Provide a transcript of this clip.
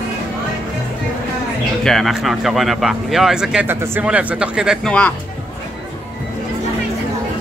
אוקיי, אנחנו הקרון הבא. יואו, איזה קטע, תשימו לב, זה תוך כדי תנועה.